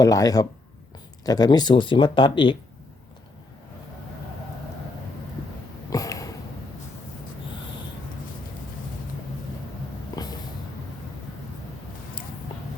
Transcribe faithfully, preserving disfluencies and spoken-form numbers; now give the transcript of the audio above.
หลายครับ แต่ก็มีสูตรสิมาตัดอีก